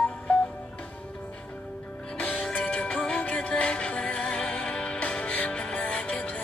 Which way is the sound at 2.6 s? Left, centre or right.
Left.